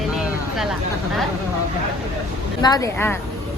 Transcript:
चला, हा? जाऊ दे हा.